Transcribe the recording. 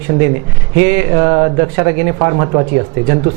देणे हे दक्षता घेणे फार महत्त्वाची असते. जंतू.